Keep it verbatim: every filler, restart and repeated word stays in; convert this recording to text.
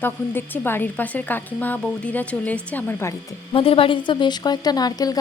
তখন দেখছি বাড়ির পাশের কাকিমা বৌদিরা চলে এসেছে আমার বাড়িতে। আমাদের বাড়িতে তো বেশ কয়েকটা নারকেল।